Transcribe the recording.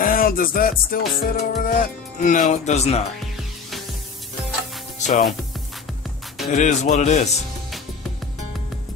Now, does that still fit over that? No, it does not. So, it is what it is.